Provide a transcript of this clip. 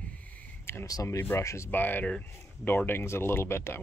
And if somebody brushes by it or door dings it a little bit, that